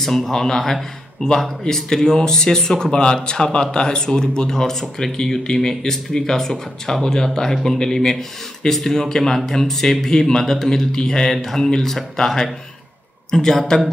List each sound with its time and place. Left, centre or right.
0.0 s speech: centre